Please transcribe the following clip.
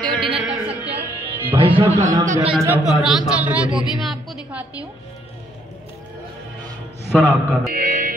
हो, डिनर कर सकते हो। भाई साहब का नाम जानना चाहूंगा। प्रोग्राम चल रहा है वो भी मैं आपको दिखाती हूँ। सर आपका।